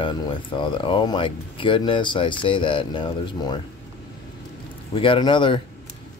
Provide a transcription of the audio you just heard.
Done with all the... Oh my goodness, I say that, now there's more. We got another.